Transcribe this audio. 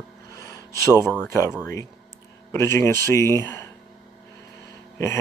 Silver recovery. But as you can see, it